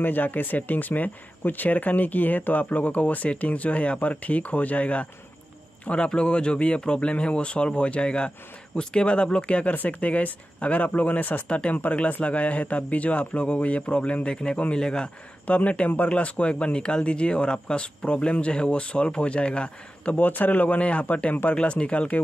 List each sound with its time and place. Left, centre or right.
0.0 s a man's voice: left; by 15.0 s centre
15.4 s speech: left
20.2 s speech: left